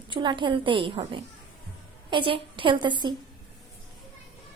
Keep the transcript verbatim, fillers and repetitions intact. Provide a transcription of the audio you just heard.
চুলা ঠেলতেই হবে। এই যে ঠেলতেছি।